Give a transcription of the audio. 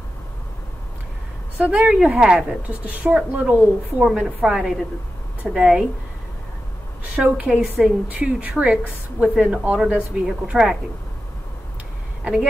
So there you have it, just a short little 4-Minute Friday today, showcasing two tricks within Autodesk Vehicle Tracking. And again,